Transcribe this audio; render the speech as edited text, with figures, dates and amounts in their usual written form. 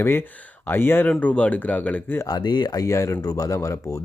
எனவே 5000 ரூபாய் எடுக்கிறார்களுக்கு அதே 5000 ரூபாய் தான் வரப்போகுது.